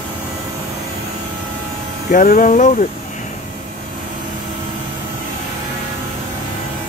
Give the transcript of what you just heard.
Got it unloaded.